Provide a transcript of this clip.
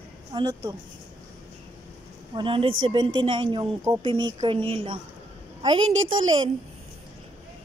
Ano to? 179 yung coffee maker nila. Eileen, dito, Lin.